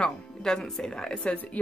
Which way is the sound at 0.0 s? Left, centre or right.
Centre.